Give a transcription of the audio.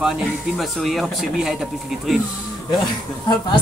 Ich bin mal so, ich hab's für mich heute ein bisschen getrieben. Ja, passt.